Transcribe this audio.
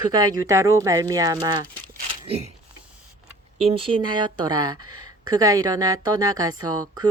그가 유다로 말미암아 임신하였더라. 그가 일어나 떠나가서 그